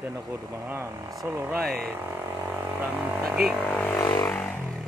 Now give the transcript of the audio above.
Diyan ako dumaan. Solo ride from Taguig.